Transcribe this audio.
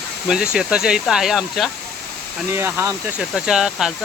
म्हणजे शेताच्या इथं आहे आमच्या आणि हा आमच्या शेताच्या खालचा.